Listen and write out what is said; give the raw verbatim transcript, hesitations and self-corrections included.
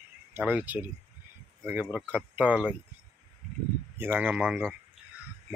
அழகு செடி. அதுக்கப்புறம் கத்தாழை. இதாங்க மாங்காய்.